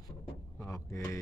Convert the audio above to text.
Okay.